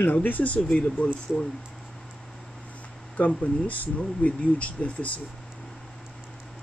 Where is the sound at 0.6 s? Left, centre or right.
Left.